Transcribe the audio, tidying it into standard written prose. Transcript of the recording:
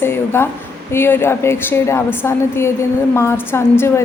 ചെയ്യുക. ഈ ഒരു അപേക്ഷയുടെ അവസാന തീയതി എന്നത് മാർച്ച് 5 വരെ.